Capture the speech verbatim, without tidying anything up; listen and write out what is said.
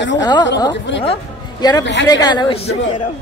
آه آه آه يا رب فرج على وشك يا رب.